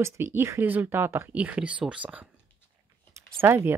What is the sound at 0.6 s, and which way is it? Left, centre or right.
Speech, right.